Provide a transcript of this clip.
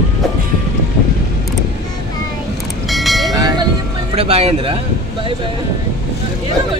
అప్పుడే బాగుందిరా. Bye bye.